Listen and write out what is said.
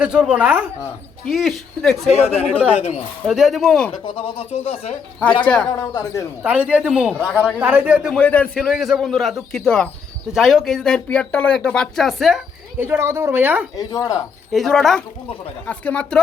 চলবো না। হ্যাঁ। কি দেখছে দিয়ে দেন, এটা দিয়ে দেবো। দিয়ে দিমু। এটা কথা বার্তা চলতেছে। আচ্ছা। তারে দিয়ে দেবো। তারে দিয়ে দিমু। রাখারাখি। তারে দিয়ে দিমু। এই দেখেন সেল হয়ে গেছে বন্ধুরা, দুঃখিত। তো যাই হোক, এই যে দেখেন পিয়ারটা লাগে একটা বাচ্চা আছে। এই জোড়া কত বড় ভাইয়া? এই জোড়াটা? এই জোড়াটা? 1500 টাকা। আজকে মাত্র।